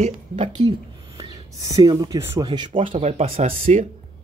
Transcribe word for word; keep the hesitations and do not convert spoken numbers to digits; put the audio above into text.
Daqui, sendo que sua resposta vai passar a ser